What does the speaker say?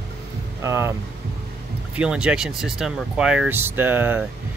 Fuel injection system requires the